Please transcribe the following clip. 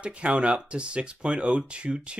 To count up to 6.022.